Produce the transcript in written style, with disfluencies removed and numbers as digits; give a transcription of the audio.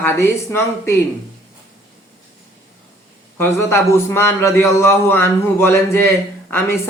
হাদিস নং 3। হযরত আবু উসমান রাদিয়াল্লাহু আনহু বলেন যে আমি